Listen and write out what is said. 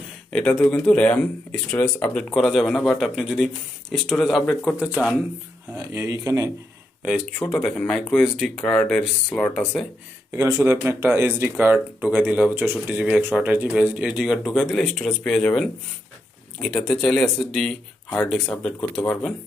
এটাতেও কিন্তু RAM storage update করা যাবে না, বাট আপনি যদি স্টোরেজ আপডেট করতে চান, হ্যাঁ, এইখানে ছোট দেখেন মাইক্রো এসডি কার্ডের স্লট আছে। এখানে শুধু আপনি একটা এসডি কার্ড ঢোকাই দিলে হবে, 64 GB, 128 GB SD card ঢোকাই দিলে স্টোরেজ পেয়ে যাবেন। এটাতে চাইলে SSD hard disk update করতে পারবেন।